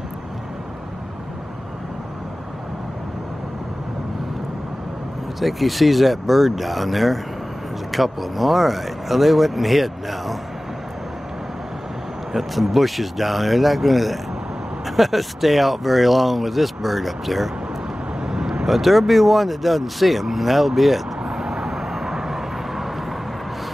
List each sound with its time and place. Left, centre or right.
5.4 s speech: centre
12.3 s speech: centre
18.2 s vehicle: centre
18.7 s speech: centre
21.2 s vehicle: centre